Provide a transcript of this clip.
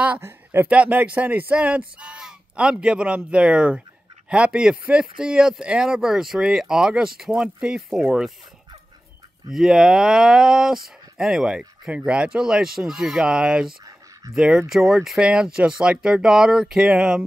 If that makes any sense, I'm giving them their happy 50th anniversary, August 24th. Yes. Anyway, congratulations, you guys. They're George fans, just like their daughter, Kim.